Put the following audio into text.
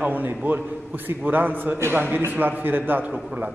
A unei boli, cu siguranță evanghelistul ar fi redat lucrul acesta.